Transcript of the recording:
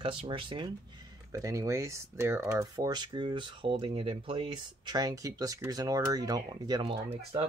Customer soon. But anyways, there are 4 screws holding it in place. Try and keep the screws in order. You don't want to get them all mixed up.